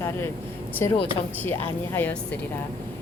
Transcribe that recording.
자를 죄로 정치 아니하였으리라.